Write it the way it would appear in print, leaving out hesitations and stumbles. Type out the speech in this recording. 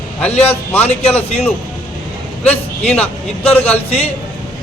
Alias మాణిక్యాల scene plus ఈయన ఇద్దరు కలిసి.